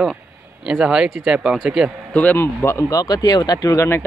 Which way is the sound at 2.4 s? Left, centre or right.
Left.